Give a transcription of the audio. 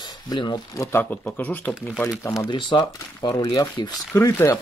Блин, вот так вот покажу, чтобы не палить там адреса, пароль явки. Вскрытая.